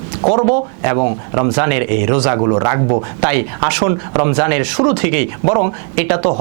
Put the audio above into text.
করব এবং রমজানের এই রোজাগুলো রাখবো। তাই আসুন রমজানের শুরু থেকেই, বরং এটা তো।